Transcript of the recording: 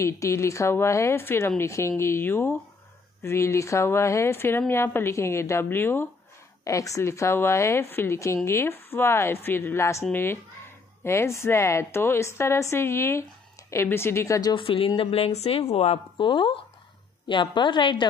T लिखा हुआ है, फिर हम लिखेंगे you, we लिखा हुआ है, फिर हम यहाँ पर लिखेंगे डब्ल्यू, एक्स लिखा हुआ है, फिर लिखेंगे वाई, फिर लास्ट में है जेड। तो इस तरह से ये ABCD का जो fill in the blanks है वो आपको यहाँ पर राइट डाउन।